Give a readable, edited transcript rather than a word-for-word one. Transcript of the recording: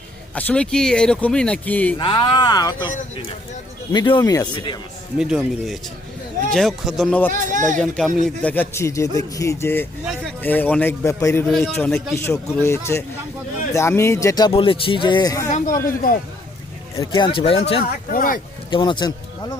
আসলে কি এরকমই নাকি? না, অত মিডিয়ামই আছে, মিডিয়ামই রয়েছে। যাই হোক, ধন্যবাদ ভাইজানকে। আমি দেখাচ্ছি যে দেখি যে অনেক ব্যাপারী রয়েছে, অনেক কৃষক রয়েছে। তা আমি যেটা বলেছি যে কে আনছে ভাই, আনছেন? কেমন আছেন?